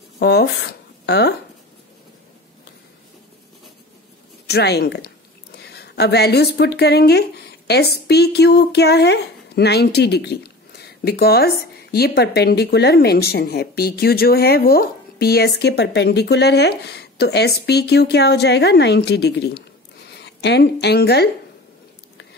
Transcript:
Of a triangle. अब values put करेंगे। SPQ क्या है? 90 डिग्री, because ये परपेंडिकुलर मेंशन है। PQ जो है वो PS के परपेंडिकुलर है, तो SPQ क्या हो जाएगा? 90 degree. And angle